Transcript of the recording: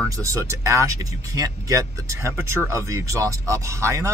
the soot to ash. If you can't get the temperature of the exhaust up high enough,